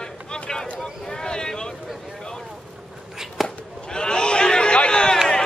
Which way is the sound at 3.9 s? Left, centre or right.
Left.